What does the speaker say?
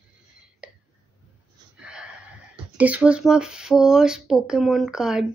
This was my first Pokemon card.